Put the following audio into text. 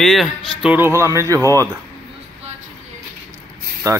Estourou o rolamento de roda. Tá.